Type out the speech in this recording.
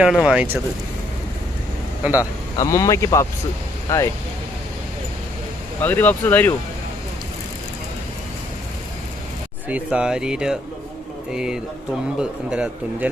ആണ് വാങ്ങിച്ചത്. കണ്ടാ, അമ്മുമ്മയ്ക്ക് പപ്സ്. ഹായ്, പകുതി പപ്സ് തരൂ. ഈ സാരിയുടെ ഈ തുമ്പ് എന്താ തുഞ്ചൽ.